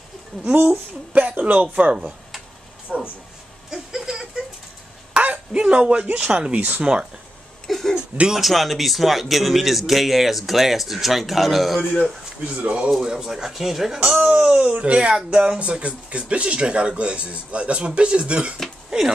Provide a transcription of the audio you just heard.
Move back a little further. Further. You know what? You trying to be smart. Dude trying to be smart giving me this gay ass glass to drink out of. Funny though. We just did the whole way. I was like, I can't drink out of Oh, there I go. I said, cause bitches drink out of glasses. Like, that's what bitches do. Ain't